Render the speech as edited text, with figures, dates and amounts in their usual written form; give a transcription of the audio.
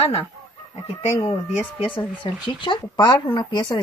Aquí tengo 10 piezas de salchicha. Ocupar una pieza de